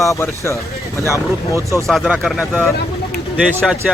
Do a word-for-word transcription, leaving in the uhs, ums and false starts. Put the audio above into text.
वर्ष म्हणजे अमृत महोत्सव साजरा करण्याचा देशाच्या.